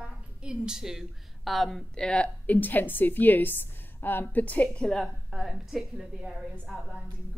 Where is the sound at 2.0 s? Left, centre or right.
Centre.